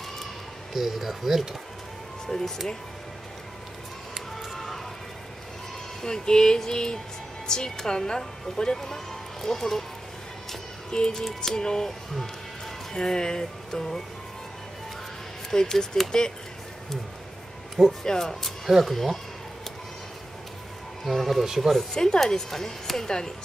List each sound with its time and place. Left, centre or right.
0.7 s speech: centre
2.2 s speech: centre
6.0 s speech: centre
10.9 s music: centre
11.2 s speech: centre
15.5 s speech: centre
18.0 s speech: centre
18.7 s speech: centre
21.0 s speech: centre
21.9 s speech: centre